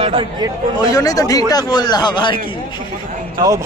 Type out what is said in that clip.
ওই জন্যই তো ঠিকঠাক বললাম আর কি। তাও।